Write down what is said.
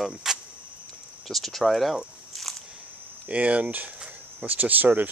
Just to try it out. And let's just sort of